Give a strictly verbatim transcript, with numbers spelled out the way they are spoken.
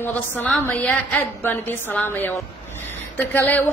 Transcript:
Wada salaamayaa, aad baan idiin salaamaya. Ta kale.